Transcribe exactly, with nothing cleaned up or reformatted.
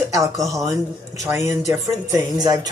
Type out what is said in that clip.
Alcohol and trying different things. I've